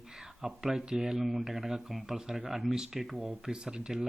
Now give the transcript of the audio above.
Apply చేయాలనుకుంటే కనుక కంపల్సరీగా అడ్మినిస్ట్రేటివ్ ఆఫీసర్, జిల్లా.